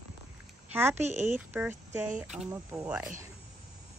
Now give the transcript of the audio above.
Happy 8th birthday, Oma boy.